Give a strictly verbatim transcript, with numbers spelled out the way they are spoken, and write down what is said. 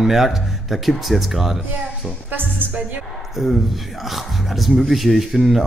Merkt, da kippt's jetzt gerade. Ja. So. Was ist es bei dir? Äh, ach, alles Mögliche. Ich bin